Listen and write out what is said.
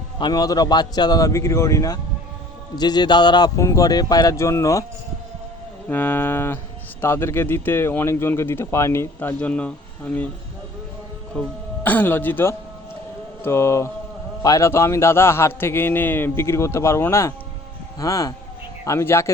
আমি অতটা বাচ্চা দাদা বিক্রি করি না। যে যে দাদারা ফোন করে পায়রার জন্য, তাদেরকে দিতে, অনেকজনকে দিতে পারিনি, তার জন্য আমি খুব লজ্জিত। তো পায়রা তো আমি দাদা হাট থেকে এনে বিক্রি করতে পারবো না। হ্যাঁ, আমি যাকে।